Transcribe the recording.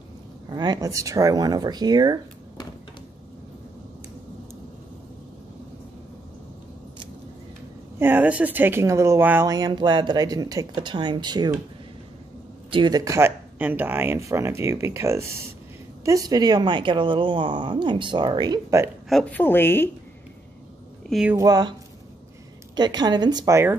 All right, let's try one over here. Yeah, this is taking a little while. I am glad that I didn't take the time to do the cut and die in front of you because this video might get a little long. I'm sorry, but hopefully you get kind of inspired.